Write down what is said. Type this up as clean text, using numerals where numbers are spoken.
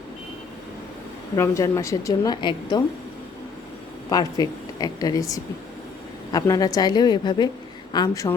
রমজান মাসের জন্য একদম পারফেক্ট একটা রেসিপি। আপনারা চাইলেও এভাবে আম।